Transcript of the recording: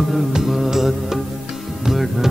बात बढ़ा।